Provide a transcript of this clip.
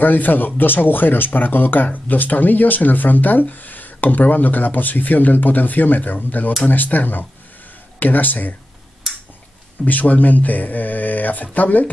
Realizado dos agujeros para colocar dos tornillos en el frontal, comprobando que la posición del potenciómetro del botón externo quedase visualmente aceptable, que